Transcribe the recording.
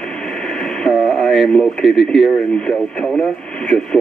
I am located here in Deltona, just